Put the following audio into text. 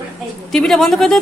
টিভিটা বন্ধ করে দে।